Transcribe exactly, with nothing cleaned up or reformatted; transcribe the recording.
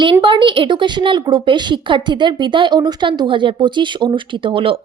লিনবার্নি educational গ্রুপের শিক্ষার্থীদের বিদায় অনুষ্ঠান দু অনুষ্ঠিত হলো।